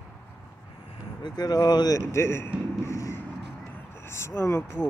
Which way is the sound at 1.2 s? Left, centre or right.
Left.